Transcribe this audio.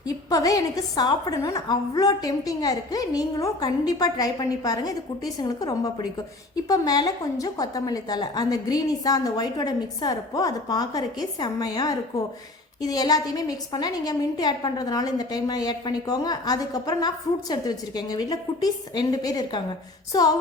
இப்போவே எனக்கு சாப்பிடணும்னு அவ்வளோ டெம்டிங்காக இருக்குது. நீங்களும் கண்டிப்பாக ட்ரை பண்ணி பாருங்கள். இது குட்டீஸுங்களுக்கு ரொம்ப பிடிக்கும். இப்போ மேலே கொஞ்சம் கொத்தமல்லி தழை, அந்த க்ரீனிஸாக அந்த ஒயிட்டோட மிக்ஸாக இருப்போம், அது பார்க்கறக்கே செம்மையாக இருக்கும். இது எல்லாத்தையுமே மிக்ஸ் பண்ணால் நீங்கள் மின்ட்டு ஆட் பண்ணுறதுனால இந்த டைம் ஆட் பண்ணிக்கோங்க. அதுக்கப்புறம் நான் ஃப்ரூட்ஸ் எடுத்து வச்சுருக்கேன். எங்கள் வீட்டில் குட்டீஸ் 2 பேர் இருக்காங்க. ஸோ.